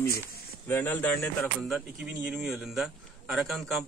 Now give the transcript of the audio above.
Vernal Derneği tarafından 2020 yılında Arakan Kamp.